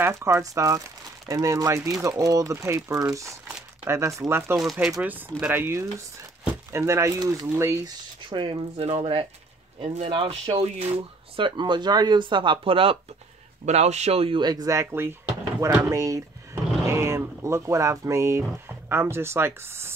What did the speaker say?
Kraft cardstock, and then like these are all the papers, like that's leftover papers that I used, and then I use lace trims and all of that. And then I'll show you certain majority of the stuff I put up, but I'll show you exactly what I made. And look what I've made. I'm just like